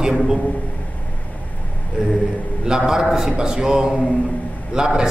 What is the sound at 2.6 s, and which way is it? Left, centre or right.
A man's voice, centre.